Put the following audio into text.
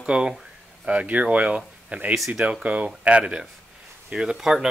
Gear oil and ACDelco additive. Here are the part